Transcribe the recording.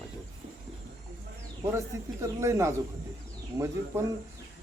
परिस्थिती तर लय नाजूक होती म्हणजे पण.